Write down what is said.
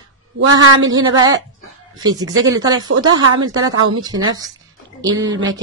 وهعمل هنا بقى في الزجزاج اللي طالع فوق ده هعمل 3 عواميد في نفس المكان.